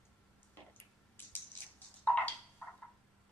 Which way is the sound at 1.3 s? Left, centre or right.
Left.